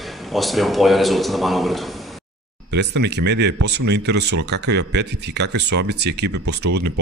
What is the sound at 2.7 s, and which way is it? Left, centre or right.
Speech, right.